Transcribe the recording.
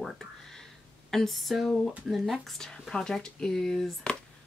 Work. And so the next project is